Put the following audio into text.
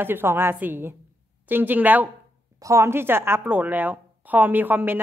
12 ราศี จริงๆแล้วพร้อมที่จะอัปโหลดแล้ว พอมีคอมเมนต์